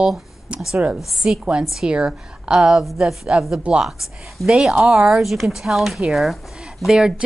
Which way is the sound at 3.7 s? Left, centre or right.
Right.